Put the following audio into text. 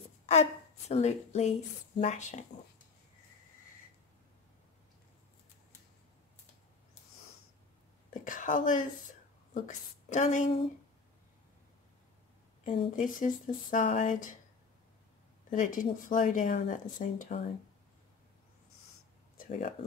Absolutely smashing. The colours look stunning, and this is the side that it didn't flow down at the same time. So we got